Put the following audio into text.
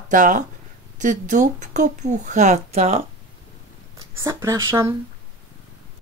Ty dupko puchata. Zapraszam.